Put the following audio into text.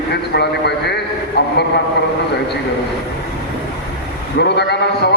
इथेच मिळाली पाहिजे, अंबरनाथपर्यंत जायची गरज नाही. विरोधकांना सवाल.